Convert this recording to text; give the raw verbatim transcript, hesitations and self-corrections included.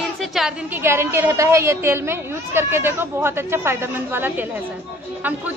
तीन से चार दिन की गारंटी रहता है ये तेल में। यूज करके देखो, बहुत अच्छा फायदेमंद वाला तेल है सर। हम खुद।